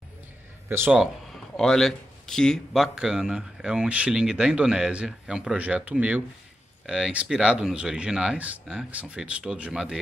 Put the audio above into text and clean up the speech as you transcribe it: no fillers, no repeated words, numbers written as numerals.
Pessoal, olha que bacana, é um estilingue da Indonésia, é um projeto meu, inspirado nos originais, né, que são feitos todos de madeira.